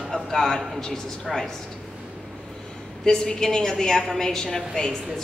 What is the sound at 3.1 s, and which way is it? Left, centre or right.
A woman's voice, centre.